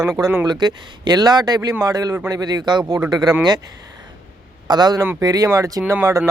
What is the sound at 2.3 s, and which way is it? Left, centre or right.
Speech, right.